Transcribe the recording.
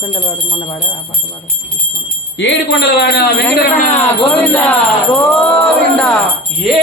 కొండలవాడు మొన్న పాడు, ఆ పాట పాడు. ఏడుకొండలవాడ వెంకటరమణ గోవింద గోవింద. ఏ.